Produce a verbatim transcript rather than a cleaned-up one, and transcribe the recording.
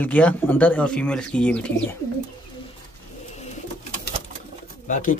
गया अंदर और फीमेल इसकी ये बैठी हुई है। बाकी।